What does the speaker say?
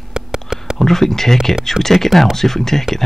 I wonder if we can take it. Should we take it now? See if we can take it now.